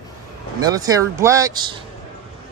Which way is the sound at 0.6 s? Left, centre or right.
Centre.